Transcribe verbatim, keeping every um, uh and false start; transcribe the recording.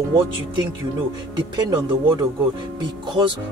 What you think you know. Depend on the word of God, because